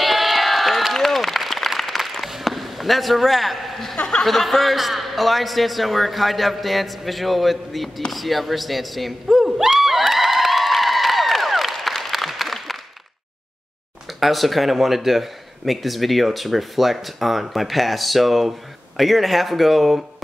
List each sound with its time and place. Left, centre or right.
0.0 s applause: centre
3.9 s speech: centre
4.3 s speech: centre
9.8 s a sound: centre
14.0 s speech: centre